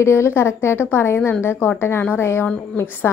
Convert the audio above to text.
വീഡിയോയിൽ കറക്റ്റായിട്ട് പറയുന്നുണ്ട് കോട്ടൺ ആണോ റേയോൺ മിക്സ്.